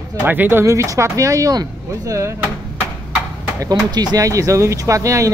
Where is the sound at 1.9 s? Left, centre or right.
Right.